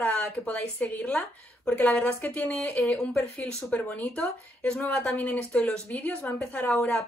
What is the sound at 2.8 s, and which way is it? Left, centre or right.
Speech, centre.